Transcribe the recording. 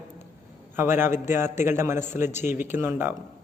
അവർ ആ വിദ്യാർത്ഥികളുടെ മനസ്സിൽ ജീവിക്കുന്നുണ്ടാവും.